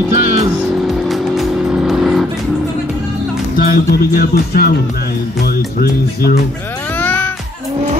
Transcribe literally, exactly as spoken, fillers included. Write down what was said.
Tires. Time for Minneapolis Town, nine point three zero.